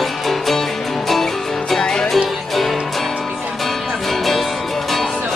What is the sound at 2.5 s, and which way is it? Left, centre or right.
Music, centre.